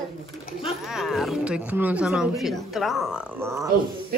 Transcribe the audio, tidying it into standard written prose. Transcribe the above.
Certo, Ichnusa non filtrata.